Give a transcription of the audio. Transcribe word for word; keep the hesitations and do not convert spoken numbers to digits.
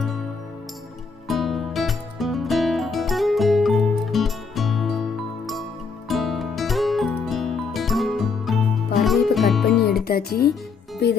பாருங்கள், இப்போ கட் பண்ணி எடுத்தாச்சு. இப்போ இதை